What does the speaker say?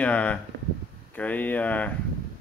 Cái.